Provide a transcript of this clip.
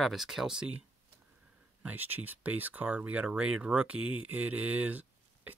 Travis Kelce. Nice Chiefs base card. We got a rated rookie. It is, I